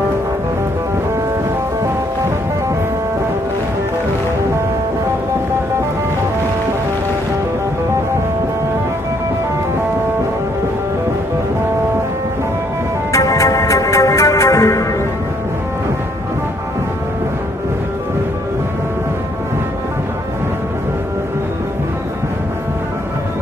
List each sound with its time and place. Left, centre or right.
13.1 s music: left